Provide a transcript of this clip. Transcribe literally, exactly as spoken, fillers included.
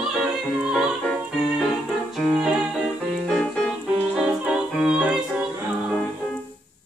Ritorno nel bracelli, suonò, suonò, suonò.